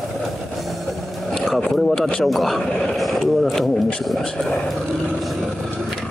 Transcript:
これ渡っちゃおうか。これ渡った方が面白いかもしれない。